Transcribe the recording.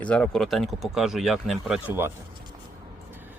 І зараз коротенько покажу, як ним працювати.